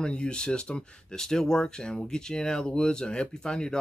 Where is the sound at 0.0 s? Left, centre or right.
Centre.